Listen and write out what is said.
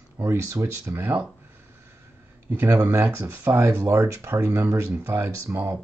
or you switch them out. You can have a max of 5 large party members and 5 small